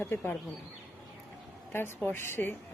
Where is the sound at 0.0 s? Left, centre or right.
Left.